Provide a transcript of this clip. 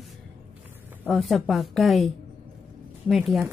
sebagai media.